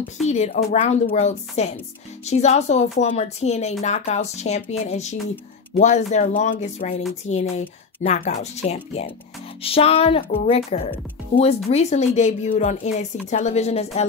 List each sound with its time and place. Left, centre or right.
0.3 s speech: left